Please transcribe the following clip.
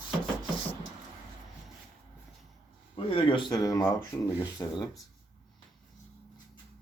Burayı da gösterelim abi. Şunu da gösterelim.